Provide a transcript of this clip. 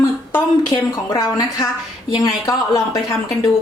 หมึกต้มเค็มของเรานะคะ ยังไงก็ลองไปทำกันดู